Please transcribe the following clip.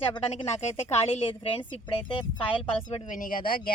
చెప్పడానికి నాకైతే ఖాళీ లేదు ఫ్రెండ్స్. ఇప్పుడైతే కాయలు పలసపడిపోయినాయి కదా.